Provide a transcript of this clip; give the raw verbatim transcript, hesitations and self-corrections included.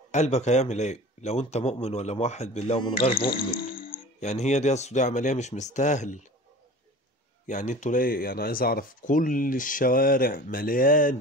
قلبك هيعمل إيه لو انت مؤمن ولا موحد بالله ومن غير مؤمن؟ يعني هي دي أصل دي عملية مش مستاهل. يعني انتوا ليه؟ يعني عايز اعرف، كل الشوارع مليان.